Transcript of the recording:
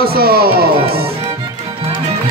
Aplausos.